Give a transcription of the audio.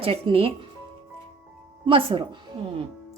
ಚಟ್ನಿ, ಮೊಸರು.